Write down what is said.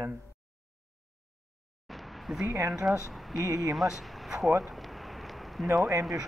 The entrance, įėjimas, вход. No ambush.